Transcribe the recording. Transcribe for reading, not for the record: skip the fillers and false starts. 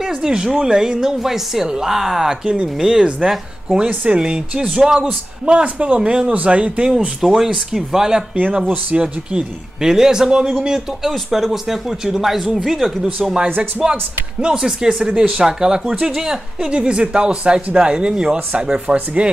Mês de julho aí não vai ser lá aquele mês, né, com excelentes jogos, mas pelo menos aí tem uns dois que vale a pena você adquirir. Beleza, meu amigo Mito? Eu espero que você tenha curtido mais um vídeo aqui do seu Mais Xbox. Não se esqueça de deixar aquela curtidinha e de visitar o site da MMO Cyberforce Games.